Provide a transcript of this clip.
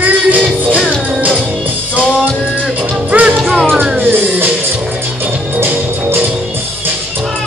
Kid, Johnny Victory!